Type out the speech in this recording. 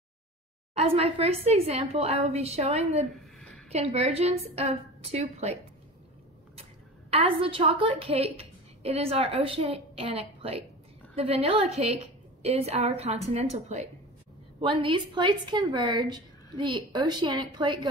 As my first example, I will be showing the convergence of two plates. As the chocolate cake, it is our oceanic plate. The vanilla cake is our continental plate. When these plates converge, the oceanic plate goes